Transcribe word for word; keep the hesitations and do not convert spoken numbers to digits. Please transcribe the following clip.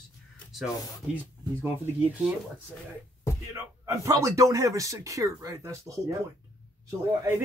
So he's he's going for the guillotine. So let's say I, you know, I probably don't have it secured, right? That's the whole Yep. point. So like, Or even.